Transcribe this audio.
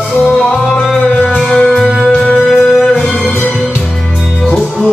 こ。